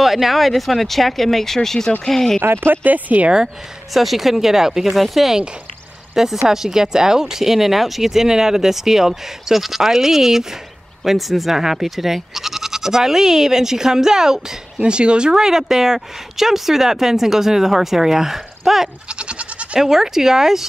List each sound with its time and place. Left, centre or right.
0.0 s speech: centre
2.4 s speech: right
2.8 s speech: right
3.9 s a woman's voice: centre
14.8 s a woman's voice: right; by 18.9 s centre
19.0 s goat: right
19.8 s a woman's voice: centre